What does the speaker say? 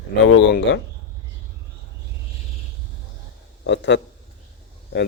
নবগঙ্গা, অর্থাৎ।